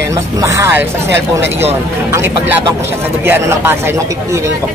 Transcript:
Mas mahal sa cellphone na iyon ang ipaglaban ko siya sa gobyerno ng Pasay nung ipiling ko.